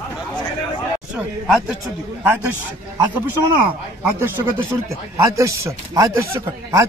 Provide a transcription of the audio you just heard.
2800, 2800, 2800 না, 2800 কত শুরুতে 2800, 2800।